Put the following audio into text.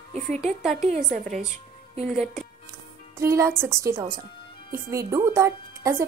If we take 30 as average, you will get 3,60,000. If we do that as a